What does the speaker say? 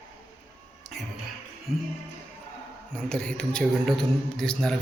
हे बघा. नंतर ही तुमच्या विंडोतून दिसणारा.